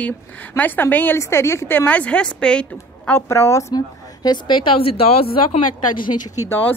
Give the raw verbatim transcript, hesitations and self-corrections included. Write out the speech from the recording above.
Mas também eles teriam que ter mais respeito ao próximo, respeito aos idosos. Olha como é que tá de gente aqui idosa.